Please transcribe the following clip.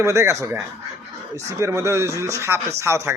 মধ্যে গেছো গা, ওই সিপের মধ্যে ওই শুধু সাপ ছাও থাকে।